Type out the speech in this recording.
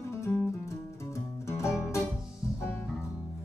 (no speech)